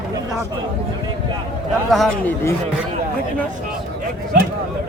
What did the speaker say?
রাহান নিদি।